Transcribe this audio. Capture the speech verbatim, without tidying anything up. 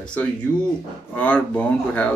So you are bound to have.